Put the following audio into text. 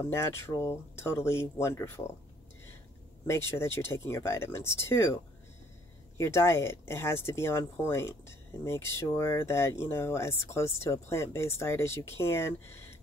Natural, totally wonderful. Make sure that you're taking your vitamins too. Your diet, it has to be on point. And make sure that, you know, as close to a plant-based diet as you can.